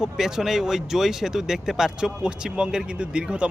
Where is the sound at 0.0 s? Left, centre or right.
Centre.